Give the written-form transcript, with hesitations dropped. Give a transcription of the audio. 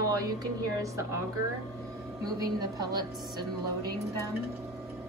All you can hear is the auger moving the pellets and loading them.